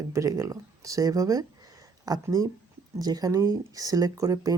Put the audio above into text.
বেড়ে গেল। সো এভাবে আপনি যেখানেই সিলেক্ট করে পেইন্ট।